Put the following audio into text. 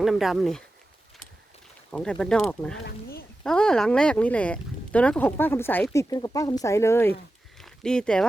ดำๆนี่ ของไทยบ้านนอกนะ หลังนี้ เออหลังแรกนี่แหละ ตัวนั้นก็ของป้าคำใสติดกันกับป้าคำใสเลย ดีแต่ว่า